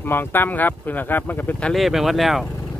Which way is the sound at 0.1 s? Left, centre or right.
Left.